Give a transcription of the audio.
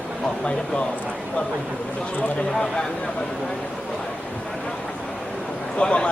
ออกใบรับรองว่าเป็นอยู่ในบัญชีว่าได้รับ ก็ประมาณ